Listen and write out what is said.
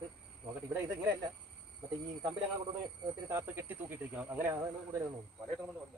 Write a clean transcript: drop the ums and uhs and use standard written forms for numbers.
നോക്കട്ടെ, ഇവിടെ ഇത് ഇങ്ങനെയല്ല, മറ്റേ ഈ കമ്പിലങ്ങനെ കൊണ്ടുവന്ന് ഇത്തിരി താത്ത് കെട്ടി തൂക്കിയിട്ടിരിക്കണം. അങ്ങനെ ആണ് കൂടുതൽ തോന്നുന്നു.